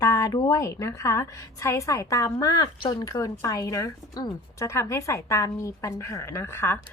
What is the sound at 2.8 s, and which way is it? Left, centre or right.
Speech, left.